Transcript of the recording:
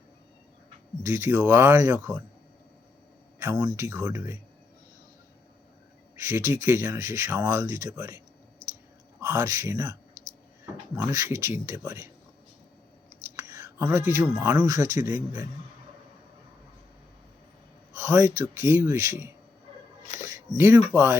দ্বিতীয়বার যখন এমনটি ঘটবে সেটিকে যেন সে সামাল দিতে পারে, আর সে না মানুষকে চিনতে পারে। আমরা কিছু মানুষ আছি দেখবেন, হয়তো কেউ এসে নিরুপায়।